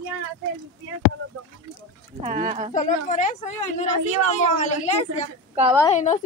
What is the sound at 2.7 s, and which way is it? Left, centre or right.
Speech, left.